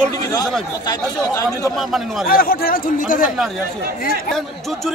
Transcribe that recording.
Ami to mani no pari. Ami mani no pari ar se. Jur juri.